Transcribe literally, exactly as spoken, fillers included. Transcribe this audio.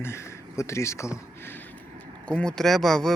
Потріскало. Кому треба, ви.